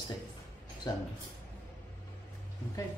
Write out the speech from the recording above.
Steak salmon. Okay.